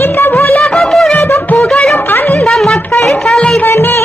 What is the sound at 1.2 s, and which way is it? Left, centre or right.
Music, left.